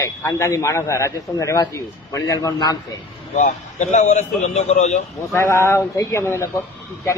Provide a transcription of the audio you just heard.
ખાનદાની માણસ, રાજસ્થાનના રહેવાસી, મણિલાલ મારું નામ છે. વાહ, કેટલા વર્ષથી ધંધો કરો છો? હું સાહેબ આ થઈ ગયા મને લગભગ 40.